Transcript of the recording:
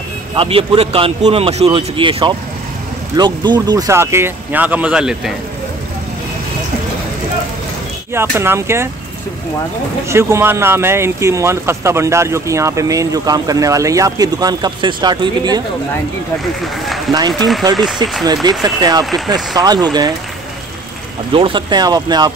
अब ये पूरे कानपुर में मशहूर हो चुकी है शॉप, लोग दूर दूर से आके यहाँ का मज़ा लेते हैं। ये आपका नाम क्या है? शिव कुमार। शिव कुमार नाम है इनकी। मोहन खस्ता भंडार जो कि यहाँ पे मेन जो काम करने वाले हैं। ये आपकी दुकान कब से स्टार्ट हुई थी भैया? 1936। 1936 में। देख सकते हैं आप कितने साल हो गए हैं। अब जोड़ सकते हैं आप अपने आप।